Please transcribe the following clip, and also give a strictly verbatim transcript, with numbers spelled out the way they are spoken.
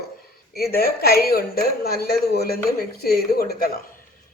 ഇത് കൈ കൊണ്ട് നല്ലതുപോലെ ഒന്ന് മിക്സ് ചെയ്ത് കൊടുക്കണം.